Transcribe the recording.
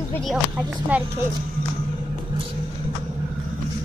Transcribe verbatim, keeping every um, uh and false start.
Video. I just met a kid.